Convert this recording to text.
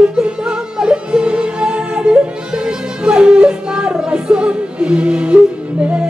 Olvido marcharte, ¿cuál es la razón? Dime.